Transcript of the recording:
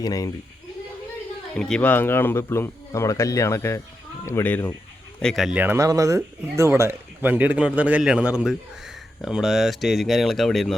സീനായിട്ടുണ്ട്. എനിക്ക് ഈ ഭാഗം കാണുമ്പോൾ എപ്പോഴും നമ്മുടെ കല്യാണമൊക്കെ ഇവിടെയായിരുന്നു. കല്യാണം നടന്നത് ഇതിവിടെ വണ്ടി എടുക്കുന്നിടത്താണ് കല്യാണം നടന്നത്. നമ്മുടെ സ്റ്റേജും കാര്യങ്ങളൊക്കെ അവിടെ ആയിരുന്നു.